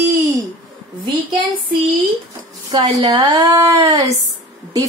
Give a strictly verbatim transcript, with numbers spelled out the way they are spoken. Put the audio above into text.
We can see colors.